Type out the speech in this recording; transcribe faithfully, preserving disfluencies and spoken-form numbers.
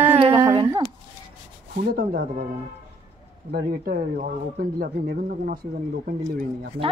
খুলে দেখাবেন? হ্যাঁ, খুলে তো আমি দেখাতে পারবো না। ওটা রেটটা ওপেন দিলে আপনি নেবেন না, কোনো অসুবিধা নেই, ওপেন ডেলিভারি নেই আপনার।